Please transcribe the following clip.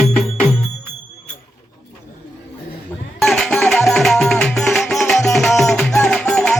அம்மா வராளா.